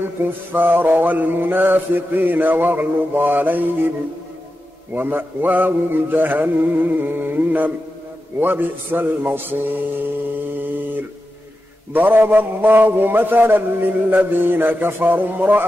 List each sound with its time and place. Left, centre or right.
0.2 s mantra: right
4.9 s mantra: right
11.9 s mantra: right